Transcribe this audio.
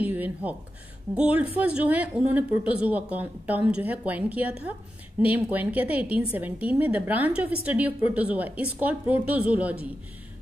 Leeuwenhoek. Goldfuss जो है उन्होंने प्रोटोजोआ टर्म जो है क्वाइन किया था, नेम क्वाइन किया था 1817 में। The branch of study of protozoa is called protozoology.